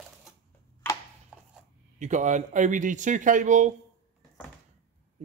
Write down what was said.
You've got an OBD2 cable. You've